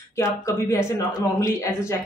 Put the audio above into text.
कि आप कभी भी ऐसे normally as a jacket.